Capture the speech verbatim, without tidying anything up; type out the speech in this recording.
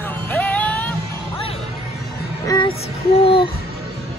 That's cool.